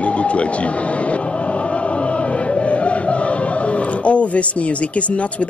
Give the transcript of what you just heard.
Able to achieve. All this music is not without